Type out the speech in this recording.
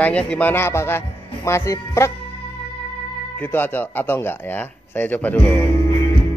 Gimana, apakah masih prek gitu atau enggak ya? Saya coba dulu.